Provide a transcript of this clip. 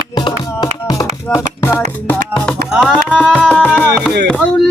রাস্তায়।